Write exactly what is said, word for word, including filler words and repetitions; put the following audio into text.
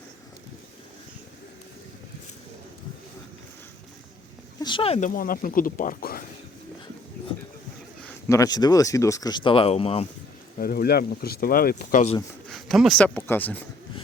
І що, йдемо в напрямку до парку. До речі, дивились відео з Кришталевим, ми вам регулярно Кришталевий показуємо. Та ми все показуємо.